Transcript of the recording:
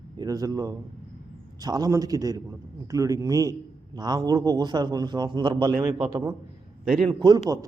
ఈ రోజుల్లో చాలామందికి ధైర్యం ఉండదు, ఇంక్లూడింగ్ మీ. నాకు కూడా ఒక్కొక్కసారి కొన్ని సందర్భాలు ఏమైపోతామో ధైర్యాన్ని కోల్పోతాం.